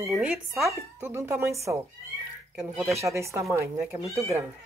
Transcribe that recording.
Bonito, sabe? Tudo um tamanho só. Que eu não vou deixar desse tamanho, né? Que é muito grande.